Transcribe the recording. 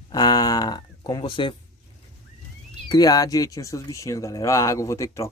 Como você criar direitinho seus bichinhos, galera. A água eu vou ter que trocar.